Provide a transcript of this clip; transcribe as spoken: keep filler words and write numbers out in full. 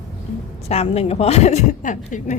สามหนึ่งก็พอ สามสิบหนึ่ง.